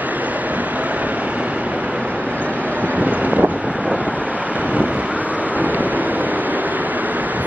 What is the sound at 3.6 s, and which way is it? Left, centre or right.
Wind noise, centre.